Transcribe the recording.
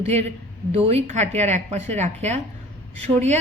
দুধের দই খাটিয়ার একপাশে রাখিয়া সরিয়া।